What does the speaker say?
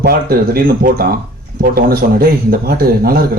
பாட்டு திடீர்னு போட்டான். போட்ட உடனே சொன்னேன், டேய் இந்த பாட்டு நல்லா இருக்குடா.